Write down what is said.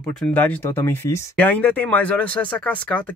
Oportunidade, então eu também fiz. E ainda tem mais, olha só essa cascata.